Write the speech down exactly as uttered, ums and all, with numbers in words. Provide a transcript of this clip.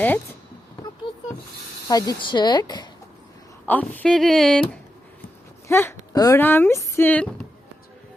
Evet. Hadi çık. Aferin. Heh, öğrenmişsin.